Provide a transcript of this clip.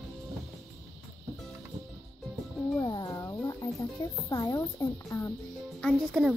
Well, I got your files, and I'm just gonna